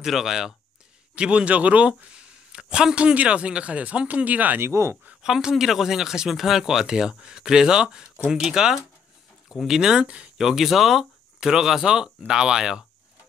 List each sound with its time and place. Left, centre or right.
0.0 s speech: centre
1.1 s speech: right
4.6 s speech: right
5.2 s speech: centre
10.0 s speech: right
10.3 s speech: centre